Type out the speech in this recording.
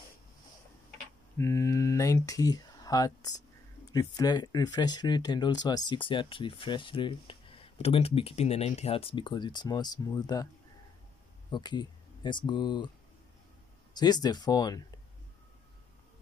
90 hertz refresh rate and also a 60 hertz refresh rate, but we're going to be keeping the 90 hertz because it's more smoother. Okay, let's go. So here's the phone.